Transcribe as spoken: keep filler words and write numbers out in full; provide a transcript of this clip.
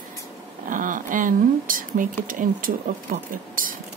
uh, and make it into a pocket.